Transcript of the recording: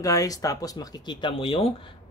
Guys, tapos makikita mo yung